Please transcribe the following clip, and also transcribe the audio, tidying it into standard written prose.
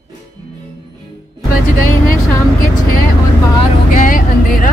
बज गए हैं शाम के 6 और बाहर हो गया है अंधेरा।